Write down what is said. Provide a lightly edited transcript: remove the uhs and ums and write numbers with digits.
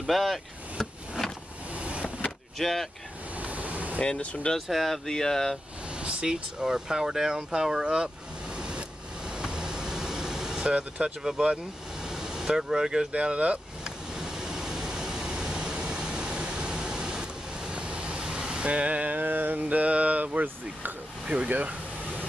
The back, jack, and this one does have the seats are power down, power up. So at the touch of a button, third row goes down and up. And where's the, here we go.